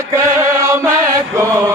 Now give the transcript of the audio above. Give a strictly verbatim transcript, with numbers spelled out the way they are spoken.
मैं को।